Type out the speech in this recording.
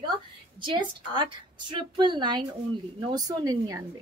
Just at 999 only, 999।